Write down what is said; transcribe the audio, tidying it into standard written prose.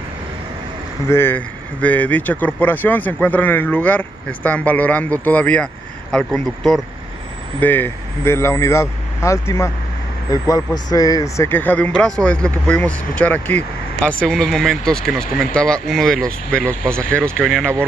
De dicha corporación se encuentran en el lugar, están valorando todavía al conductor de la unidad Altima, el cual pues se queja de un brazo, es lo que pudimos escuchar aquí hace unos momentos que nos comentaba uno de los pasajeros que venían a bordo.